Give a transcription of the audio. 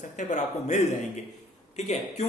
सकते हैं, पर आपको मिल जाएंगे, ठीक है। क्यों?